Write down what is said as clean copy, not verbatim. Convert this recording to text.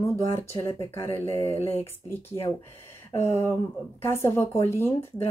Nu doar cele pe care le explic eu. Ca să vă colind,